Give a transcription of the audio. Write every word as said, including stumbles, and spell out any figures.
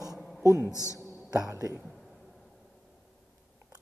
Uns darlegen.